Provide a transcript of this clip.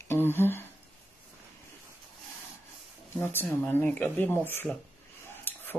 Nothing on my neck. A bit more flour.